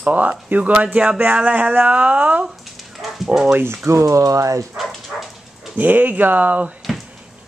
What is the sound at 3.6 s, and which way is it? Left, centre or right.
Speech, right.